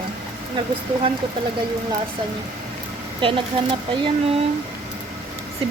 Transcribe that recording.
Nagustuhan ko talaga yung lasa niya. Kaya naghanap, ayan oh. Si